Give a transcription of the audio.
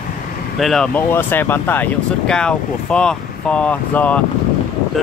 Đây là mẫu xe bán tải hiệu suất cao của Ford do